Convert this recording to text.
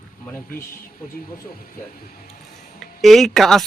মানে 20-25 বছর হচ্ছে আর কি। এই কাজ।